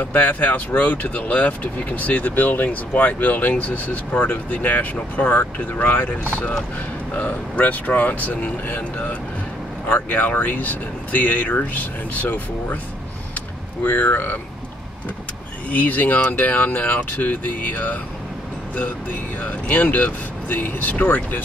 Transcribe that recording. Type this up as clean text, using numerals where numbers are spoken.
Bathhouse Row to the left, if you can see the buildings, the white buildings, this is part of the national park. To the right is restaurants and art galleries and theaters and so forth. We're easing on down now to the end of the historic district.